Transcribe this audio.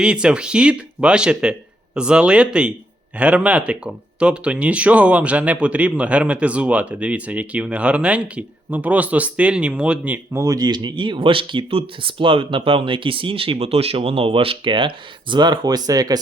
Дивіться, вхід, бачите, залитий герметиком. Тобто нічого вам вже не потрібно герметизувати. Дивіться, які вони гарненькі, ну просто стильні, модні, молодіжні і важкі. Тут сплав, напевно, якийсь інший, бо то, що воно важке. Зверху ось це якась.